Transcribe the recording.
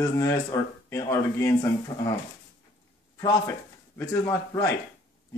Business or in order to gain some profit, which is not right.